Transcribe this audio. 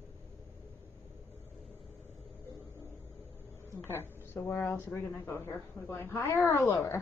Okay, so where else are we gonna go here? We're going higher or lower?